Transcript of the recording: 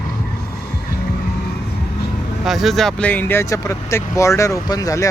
असं जर आपल्या इंडियाच्या प्रत्येक बॉर्डर ओपन झाल्या.